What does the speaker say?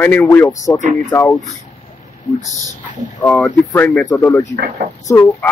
Finding way of sorting it out with different methodology. So.